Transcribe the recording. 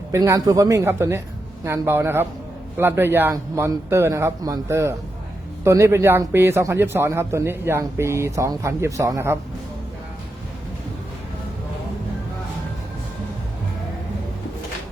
เป็นงาน performing ครับตัวนี้งานเบานะครับ รัดด้วยยางมอนเตอร์นะครับมอนเตอร์ ตัวนี้เป็นยางปี 2022 นะครับ ตัวนี้ยางปี 2022 นะครับ